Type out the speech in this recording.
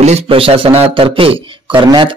Police प्रशासनातर्फे करण्यात.